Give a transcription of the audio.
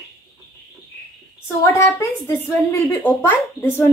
So what happens? This one will be open, this one